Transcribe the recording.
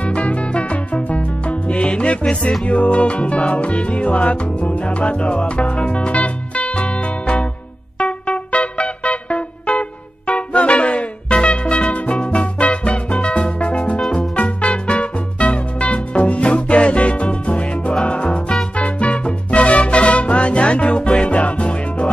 Nini kwisivyo kuma unini waku na matoa maku. Mama yukele tumwendwa manyandi ukwenda mwendwa.